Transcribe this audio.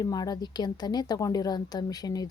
ಮಾಡೋದಕ್ಕೆ ಅಂತಾನೆ ತಗೊಂಡಿರೋಂಥ ಮಿಷಿನ್ ಇದು.